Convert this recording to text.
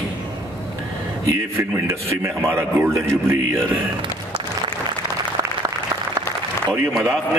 ये film industry में हमारा golden jubilee year है और ये मजाक।